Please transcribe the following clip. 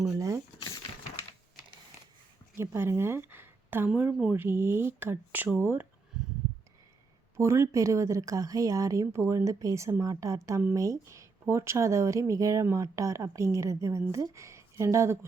3ல் இங்கே பாருங்கள், தமிழ் மொழியை கற்றோர் பொருள் பெறுவதற்காக யாரையும் புகழ்ந்து பேச மாட்டார், தம்மை போற்றாதவரையும் இகழ மாட்டார் அப்படிங்கிறது வந்து ரெண்டாவது.